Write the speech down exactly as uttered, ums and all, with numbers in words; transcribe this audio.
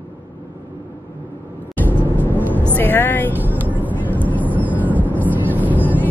Say hi.